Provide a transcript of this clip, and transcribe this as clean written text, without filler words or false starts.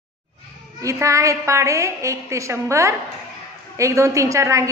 इथं आहेत पाढे 1 ते 100, 1 2 3 4 रांगे.